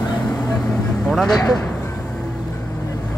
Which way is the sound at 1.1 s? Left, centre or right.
Centre.